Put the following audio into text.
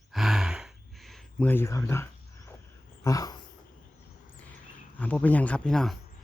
เมื่อยอยู่ครับพี่น้อง เอา บ่เป็นหยังครับพี่น้อง